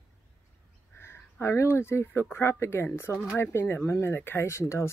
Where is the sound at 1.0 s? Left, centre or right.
Left.